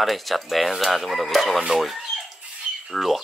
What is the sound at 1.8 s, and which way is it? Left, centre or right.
Chicken, centre.